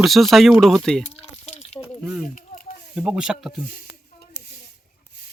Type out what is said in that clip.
पुढचं एवढं होतंय. हे बघू शकता तुम्ही.